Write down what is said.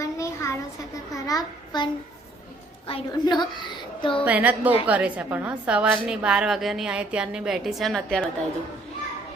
નહીં સારો છે કે ખરાબ, પણ I don't know. તો મહેનત બહુ કરે છે પણ હો, સવારની 12 વાગ્યાની આ ત્યારની બેઠી છે ને અત્યારે બતાવી દઉં.